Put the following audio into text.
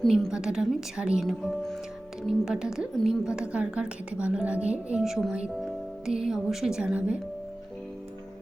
নিম পাতাটা আমি ছাড়িয়ে নেব। তো নিম পাতা কার কার খেতে ভালো লাগে এই সময়তে অবশ্যই জানাবে।